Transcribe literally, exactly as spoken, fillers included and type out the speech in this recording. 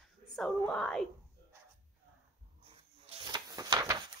So do I.